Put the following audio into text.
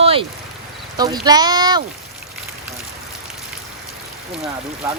ย ตกอีกแล้ว พวกงาดูร้าน